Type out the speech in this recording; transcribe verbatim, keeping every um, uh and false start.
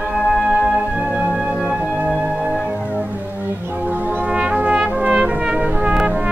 (no speech)